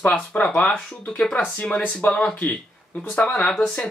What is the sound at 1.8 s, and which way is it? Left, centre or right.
Speech, left.